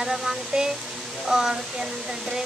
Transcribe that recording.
ज़्यादा मांगते और क्या नाम।